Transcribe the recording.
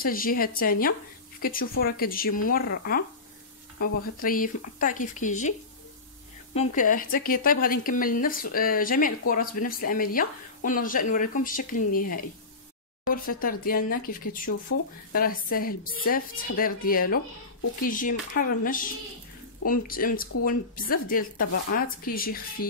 الجهة الثانية كيف كتشوفوا راه كتجي مورقه، هو غير طريف مقطع كيف كيجي. ممكن حتى كيطيب غادي نكمل نفس جميع الكرات بنفس العملية ونرجع نوريكم الشكل النهائي. الفطر ديالنا كيف كتشوفوا راه ساهل بزاف التحضير ديالو، وكيجي مقرمش ومتكون بزاف ديال الطبقات، كيجي خفيف.